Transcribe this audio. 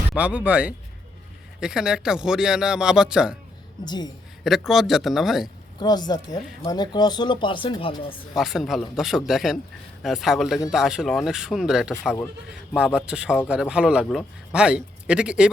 মাহবুব ভাই, এখানে একটা হরিয়ানা মা বাচ্চা। জি। এটা ক্রস জাতের না ভাই? ক্রস জাতের, মানে ক্রস হলো পার্সেন্ট ভালো আছে। পার্সেন্ট ভালো। দর্শক দেখেন, ছাগলটা কিন্তু আসলে অনেক সুন্দর একটা ছাগল, মা বাচ্চা সহকারে ভালো লাগলো। ভাই, এটা কি এই